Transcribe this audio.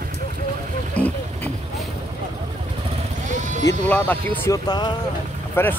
E do lado aqui o senhor tá oferecendo.